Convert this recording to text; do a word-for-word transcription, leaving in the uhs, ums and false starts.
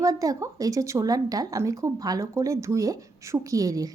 এবার দেখো, এই যে ছোলার ডাল আমি খুব ভালো করে ধুয়ে শুকিয়ে রেখে।